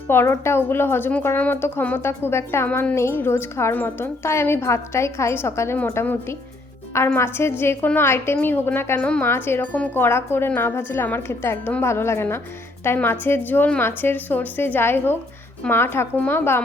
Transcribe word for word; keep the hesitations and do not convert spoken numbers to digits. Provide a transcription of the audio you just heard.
পরোটা ওগুলো হজম করার মতো ক্ষমতা খুব একটা আমার নেই রোজ খাওয়ার মতন, তাই আমি ভাতটাই খাই সকালে মোটামুটি। আর মাছের যে কোনো আইটেমই হোক না কেন, মাছ এরকম কড়া করে না ভাজলে আমার খেতে একদম ভালো লাগে না। তাই মাছের ঝোল, মাছের সর্ষে যাই হোক, মা ঠাকুমা বা।